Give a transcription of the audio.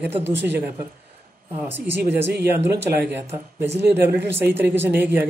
गया था दूसरी जगह पर। इसी वजह से ये आंदोलन चलाया गया था। बेसिकली रेगुलेटेड सही तरीके से नहीं किया गया।